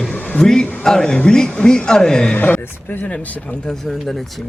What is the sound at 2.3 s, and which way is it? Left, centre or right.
Speech, left.